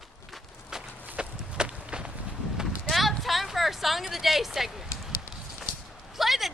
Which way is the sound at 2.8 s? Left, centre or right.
Centre.